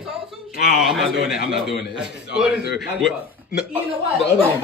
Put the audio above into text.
Oh, I'm not doing that. I'm not doing that. What is it? What? No, you know what? The other one.